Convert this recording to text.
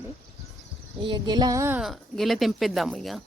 ఇక గెల తెంపేద్దాము ఇక.